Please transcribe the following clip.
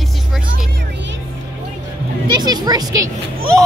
This is risky. This is risky.